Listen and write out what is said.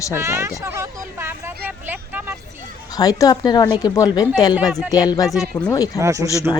আসার জায়গা। হয়তো আপনারা অনেকে বলবেন তেলবাজি, তেলবাজির কোনো এখানে প্রশ্ন।